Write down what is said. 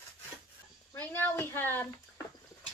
Right now we have